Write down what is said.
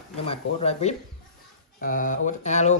Nhưng mà của Revit USA luôn.